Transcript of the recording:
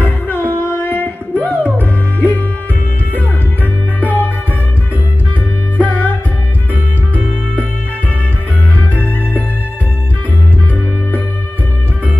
หน่อยวู้ ฮิ เจ้า โต เธอ